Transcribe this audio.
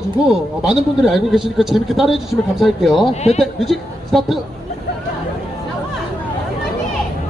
가지고 많은 분들이 알고 계시니까 재밌게 따라해 주시면 감사할게요. 대대 music start.